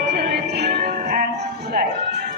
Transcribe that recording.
Fertility and life.